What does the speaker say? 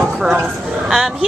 Curls. He